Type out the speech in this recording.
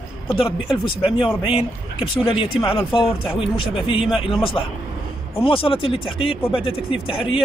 قدرت ب 1740 كبسولة ليتم على الفور تحويل المشتبه فيهما إلى المصلحة. ومواصلة للتحقيق وبعد تكثيف تحريات.